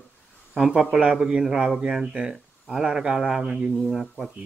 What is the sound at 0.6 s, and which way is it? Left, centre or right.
Speech, centre.